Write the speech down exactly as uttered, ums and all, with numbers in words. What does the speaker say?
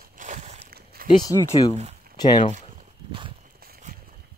This YouTube channel.